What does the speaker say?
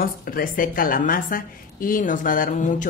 Reseca la masa y nos va a dar mucho.